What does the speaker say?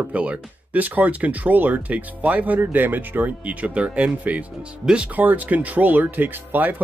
Caterpillar. This card's controller takes 500 damage during each of their end phases. This card's controller takes 500